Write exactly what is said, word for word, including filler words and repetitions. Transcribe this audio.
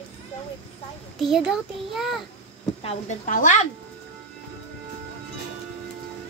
Tiya daw, tiya. Tawag ng tawag!